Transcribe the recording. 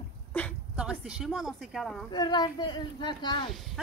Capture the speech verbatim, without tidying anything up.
T'en rester chez moi dans ces cas-là. Hein. Vacances.